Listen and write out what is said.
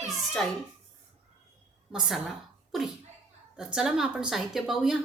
Style masala puri. तर चला मग आपण साहित्य पाहूया.